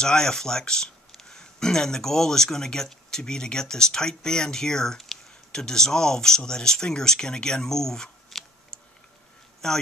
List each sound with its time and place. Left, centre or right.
0.0 s speech: centre
9.6 s a man's voice: centre